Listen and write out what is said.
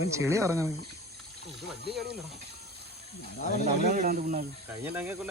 ചെളി പറഞ്ഞ. കഴിഞ്ഞ.